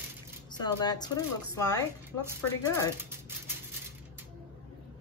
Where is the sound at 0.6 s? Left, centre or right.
Centre.